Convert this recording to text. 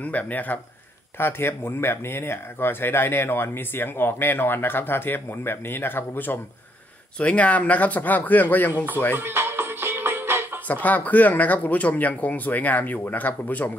แบบนี้ครับถ้าเทปหมุนแบบนี้เนี่ยก็ใช้ได้แน่นอนมีเสียงออกแน่นอนนะครับถ้าเทปหมุนแบบนี้นะครับคุณผู้ชม สวยงามนะครับสภาพเครื่องก็ยังคงสวย สภาพเครื่องนะครับคุณผู้ชมยังคงสวยงามอยู่นะครับคุณผู้ชม